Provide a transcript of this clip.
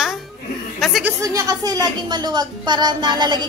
Kasi gusto niya kasi laging maluwag para nalalagay.